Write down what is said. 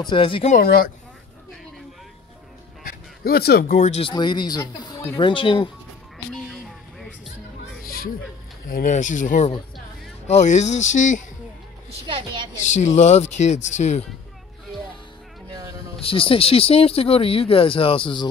Sassy, come on, Rock. What's up, gorgeous ladies of wrenching? I need your assistance. Sure. I know, she's a horrible. Oh, isn't she? She got bad hair. She loved kids too. Yeah. No, I don't know. She seems to go to you guys' houses a